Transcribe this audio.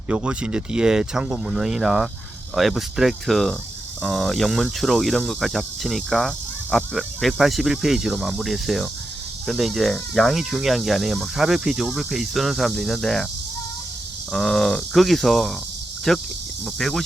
요것이 이제 뒤에 참고 문헌이나 abstract, 영문 추록 이런 것까지 합치니까 앞 181페이지로 마무리했어요. 근데 이제 양이 중요한 게 아니에요. 막 400페이지, 500페이지 쓰는 사람도 있는데 거기서 즉 뭐 150.